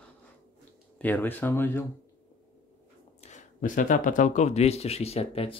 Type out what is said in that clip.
Первый санузел. Высота потолков 265